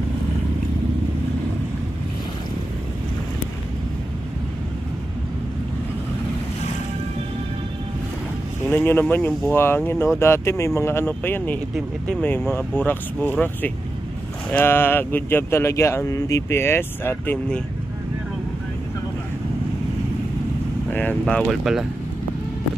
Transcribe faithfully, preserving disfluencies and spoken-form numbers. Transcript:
Tingnan nyo naman yung buhangin, no? Dati may mga ano pa yan eh, itim-itim, may mga buraks-buraks eh. Kaya good job talaga ang D P S at team ni. Ayan, bawal pala.